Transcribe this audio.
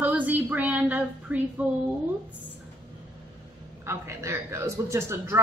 Posey brand of Prefolds. Okay, there it goes with just a